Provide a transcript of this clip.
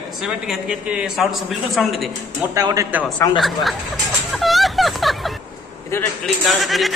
ସେବେ ଟିକେ ହେତ୍କି ହେତ୍କି ସାଉଣ୍ଡ, ବିଲକୁଲ ସାଉଣ୍ଡ ଦେ। ମୋରଟା ଗୋଟେ ଦେଖ, ସାଉଣ୍ଡ ଆସୁଥିବା। ଏଥିରେ ଗୋଟେ କ୍ଲିକ୍ କ୍ଲିକ୍।